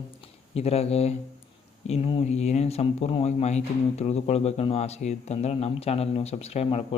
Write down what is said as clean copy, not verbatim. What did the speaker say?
ಇದ್ರಾಗ ಇನ್ನೂ ಏನೇನು ಸಂಪೂರ್ಣವಾಗಿ ಮಾಹಿತಿ ನೀವು ತಿಳಿದುಕೊಳ್ಬೇಕನ್ನೋ ಆಸೆ ಇತ್ತಂದ್ರೆ ನಮ್ಮ ಚಾನಲ್ ನೀವು ಸಬ್ಸ್ಕ್ರೈಬ್ ಮಾಡ್ಕೊಳ್ಳಿ.